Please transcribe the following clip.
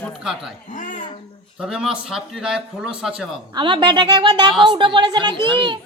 কাটায়। তবে মা সাপটির গায়ে খোলস আছে বাবু। আমার বেটাকে একবার দেখো উঠে পড়েছে নাকি।